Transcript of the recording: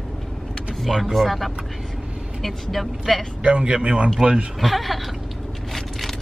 Kasi ang My God. Sarap, guys. It's the best. Go and get me one, please.